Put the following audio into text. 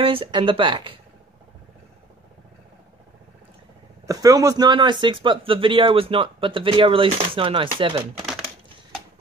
Is and the back. The film was 996, but the video was not. But the video release is 997.